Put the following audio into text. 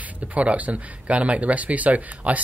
the products and going to make the recipe. So I